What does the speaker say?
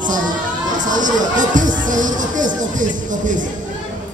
Sayur ya, kobis, sayur kobis, kobis, kobis.